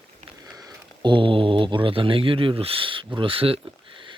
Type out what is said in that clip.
Oo, burada ne görüyoruz? Burası.